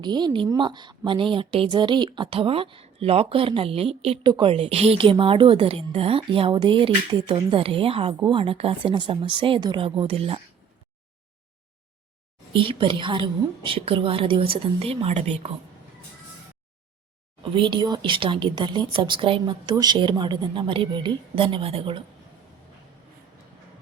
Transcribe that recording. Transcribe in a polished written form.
ನಿಮ್ಮ ಮನೆಯ ಟೆಜರಿ ಅಥವಾ ಲಾಕರ್ನಲ್ಲಿ ಇಟ್ಟುಕೊಳ್ಳಿ. ಹೀಗೆ ಮಾಡುವುದರಿಂದ ಯಾವುದೇ ರೀತಿ ತೊಂದರೆ ಹಾಗೂ ಹಣಕಾಸಿನ ಸಮಸ್ಯೆ ಎದುರಾಗುವುದಿಲ್ಲ. ಈ ಪರಿಹಾರವು ಶುಕ್ರವಾರ ದಿವಸದಂದೇ ಮಾಡಬೇಕು. ವಿಡಿಯೋ ಇಷ್ಟ ಆಗಿದ್ದಲ್ಲಿ ಸಬ್ಸ್ಕ್ರೈಬ್ ಮತ್ತು ಶೇರ್ ಮಾಡೋದನ್ನು ಮರಿಬೇಡಿ. ಧನ್ಯವಾದಗಳು.